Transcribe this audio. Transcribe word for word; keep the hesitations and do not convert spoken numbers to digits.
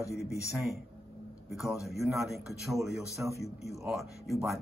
You to be saying. Because if you're not in control of yourself, you, you are, you by